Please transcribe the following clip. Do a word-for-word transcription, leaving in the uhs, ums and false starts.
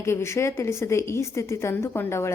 ವಿಷಯ ತಿಳಿಸದೆ ಈ ಸ್ಥಿತಿ ತಂದುಕೊಂಡವಳ.